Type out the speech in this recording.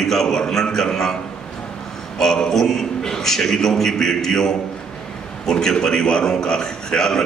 का वर्णन करना और उन शहीदों की बेटियों, उनके परिवारों का ख्याल।